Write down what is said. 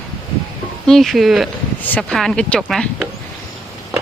นี่คือสะพานกระจกนะ